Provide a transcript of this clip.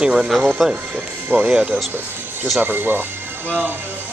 Render the whole thing. Well, yeah, it does, but just not very well. Well.